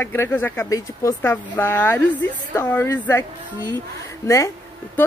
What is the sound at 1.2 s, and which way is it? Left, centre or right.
A woman's voice, left.